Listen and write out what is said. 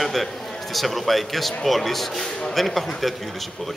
Στις ευρωπαϊκές πόλεις δεν υπάρχουν τέτοιου είδους υποδοχές.